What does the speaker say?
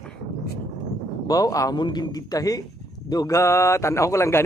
Baw, amon gid tahi. Daw gatan-aw ko lang gani.